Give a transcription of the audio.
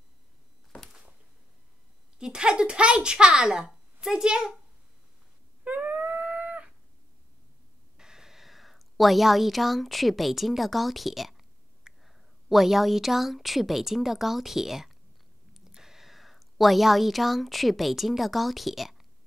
你态度太差了，再见。我要一张去北京的高铁。我要一张去北京的高铁。我要一张去北京的高铁。